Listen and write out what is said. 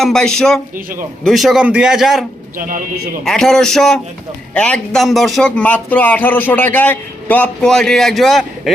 2200, 200 কম। 200 কম, 2000। যান, আরো 200 কম। 1800। একদম। একদম দর্শক, মাত্র 1800 টাকায় টপ কোয়ালিটির এক জোড়া।